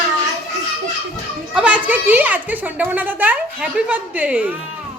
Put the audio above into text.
আবার আজকে কি? আজকে সন্ধ্যামোনা দাদার হ্যাপি বার্থডে।